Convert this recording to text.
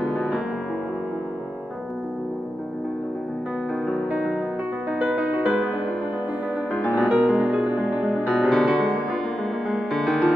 (no speech)